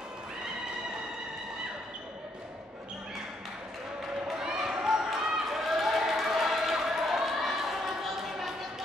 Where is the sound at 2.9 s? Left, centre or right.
Centre.